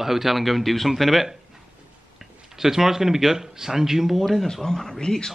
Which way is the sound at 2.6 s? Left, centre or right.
Centre.